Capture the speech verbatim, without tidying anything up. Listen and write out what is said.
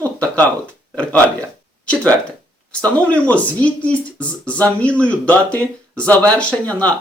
От така от реалія. Четверте. Встановлюємо звітність з заміною дати завершення на.